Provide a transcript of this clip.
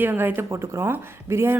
வெங்காயத்தை போட்டுக்கிறோம். பிரியாணி.